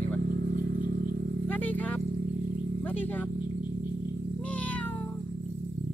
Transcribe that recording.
สวัสดีครับ สวัสดีครับ แมว